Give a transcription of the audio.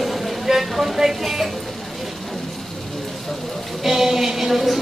Yo encontré que En lo que